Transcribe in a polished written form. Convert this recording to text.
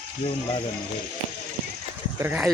येऊन लागेल. तर काय.